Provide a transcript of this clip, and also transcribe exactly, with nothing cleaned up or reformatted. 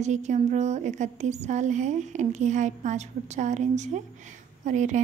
जी की उम्र इकतीस साल है। इनकी हाइट पाँच फुट चार इंच है और ये।